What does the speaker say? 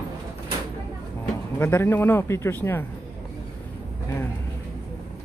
Oh, maganda rin yung ano, features niya. Ayan.